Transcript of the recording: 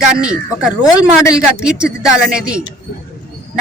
ఒక రోల్ మోడల్గా తీర్చిదిద్దాలనేది.